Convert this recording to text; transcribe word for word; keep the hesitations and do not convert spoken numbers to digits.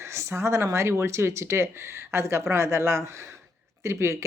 சாதனை மாதிரி ஒளிச்சு வச்சுட்டு அதுக்கப்புறம் அதெல்லாம் திருப்பி.